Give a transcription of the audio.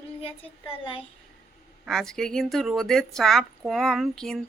গাছের তলায়। আজকে কিন্তু রোদের চাপ কম, কিন্তু।